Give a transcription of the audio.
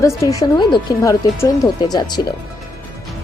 Station হয়ে দক্ষিণ ভারতের ট্রেন ধরতে যাচ্ছিল।